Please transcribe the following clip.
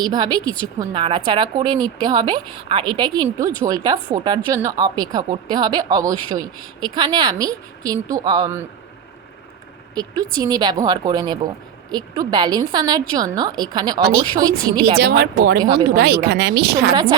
এইভাবে কিছুক্ষণ নাড়াচাড়া করে নিতে হবে। আর এটা কিন্তু ঝোলটা ফোটার জন্য অপেক্ষা করতে হবে অবশ্যই। এখানে আমি কিন্তু একটু চিনি ব্যবহার করে নেব, একটু ব্যালেন্স আনার জন্য এখানে অবশ্যই চিনি ব্যবহার করতে হবে। বন্ধুরা, এখানে আমি তোমরা।